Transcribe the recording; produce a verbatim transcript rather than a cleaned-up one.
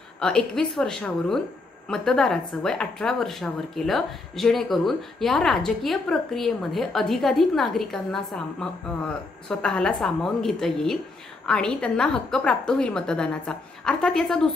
एकवीस वर्षावरून मतदाराचं वय अठरा वर्षावर केलं, जेणेकरून या राजकीय प्रक्रियेमध्ये अधिकाधिक नागरिकांना सामा स्वतःला सामावून घेता येईल आणि त्यांना हक्क प्राप्त होईल मतदानाचा. अर्थात याचा दुसरा